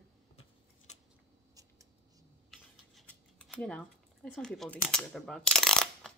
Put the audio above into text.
You know, I just want people to be happy with their books.